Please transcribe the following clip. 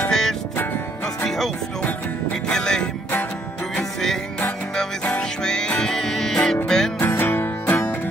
Stehst, lass die Hoffnung in dir leben. Du wirst sehen, da wirst du schweben.